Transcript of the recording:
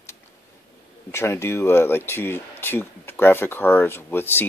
I'm trying to do like two graphic cards with C.